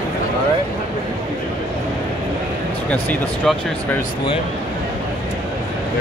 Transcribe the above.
All right. As you can see, the structure is very slim.